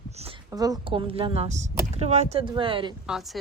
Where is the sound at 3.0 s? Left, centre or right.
Centre.